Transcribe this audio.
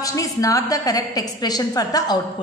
Option is not the correct expression for the output.